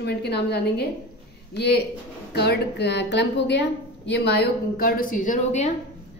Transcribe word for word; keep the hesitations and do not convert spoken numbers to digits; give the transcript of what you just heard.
के नाम जानेंगे। ये कर्ड क्लम्प हो गया, ये मायो कर्ड सीजर हो गया।